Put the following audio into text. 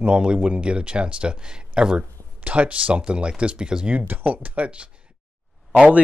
Normally wouldn't get a chance to ever touch something like this because you don't touch. All the